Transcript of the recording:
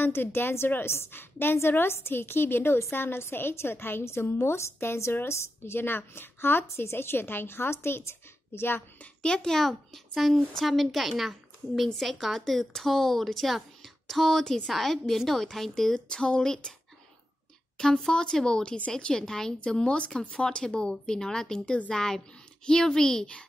Từ dangerous. Dangerous thì khi biến đổi sang nó sẽ trở thành the most dangerous, được chưa nào? Hot thì sẽ chuyển thành hottest, được chưa? Tiếp theo, sang trang bên cạnh nào, mình sẽ có từ tall, được chưa? Tall thì sẽ biến đổi thành từ tallest. Comfortable thì sẽ chuyển thành the most comfortable vì nó là tính từ dài. Heavy.